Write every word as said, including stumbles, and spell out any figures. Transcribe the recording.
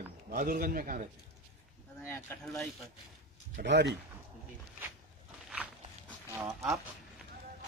बहादुरगंज में कहाँ रहते हैं? कटहलबाड़ी पर। कटहारी। आप?